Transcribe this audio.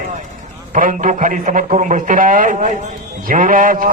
परंतु खाली समोर करून बसते आहे युवराज.